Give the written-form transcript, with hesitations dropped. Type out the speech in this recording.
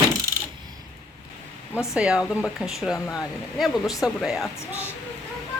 Masaya aldım. Bakın şuranın halini. Ne bulursa buraya atmış.